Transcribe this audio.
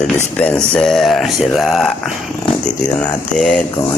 Dispenser, sira. Titignan natin kung